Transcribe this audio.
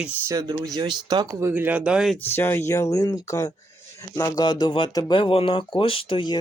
Дивіться, друзі, ось так виглядає ця ялинка нагадува. Тебе вона коштує.